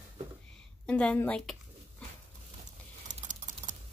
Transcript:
And then like